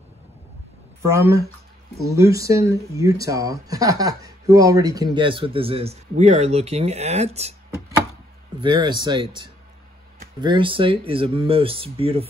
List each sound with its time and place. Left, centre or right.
1.0 s speech: centre; by 7.5 s right
8.5 s speech: centre